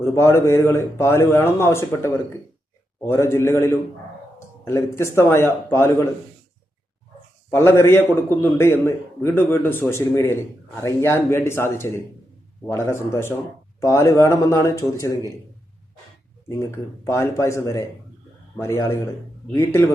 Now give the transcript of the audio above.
ഒരുപാട് പേരുകൾ പാല് വേണമെന്നാവശ്യപ്പെട്ടവർക്ക് ഓരോ ജില്ലകളിലും നല്ല വ്യത്യസ്തമായ പാലുകൾ പള്ള നിറയെ കൊടുക്കുന്നുണ്ട് എന്ന് വീണ്ടും വീണ്ടും സോഷ്യൽ മീഡിയയിൽ അറിയാൻ വേണ്ടി സാധിച്ചതിൽ വളരെ സന്തോഷം. പാല് വേണമെന്നാണ് ചോദിച്ചതെങ്കിൽ നിങ്ങൾക്ക് പാൽ പായസം വരെ മലയാളികൾ വീട്ടിൽ.